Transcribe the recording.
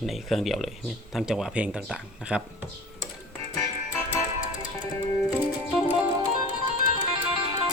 ในเครื่องเดียวเลย ทั้งจังหวะเพลงต่างๆนะครับ